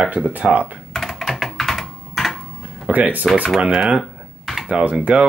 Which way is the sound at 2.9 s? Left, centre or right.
Right.